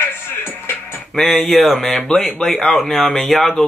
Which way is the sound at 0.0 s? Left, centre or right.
Left.